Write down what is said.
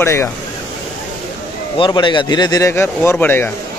बढ़ेगा और बढ़ेगा, धीरे धीरे कर और बढ़ेगा।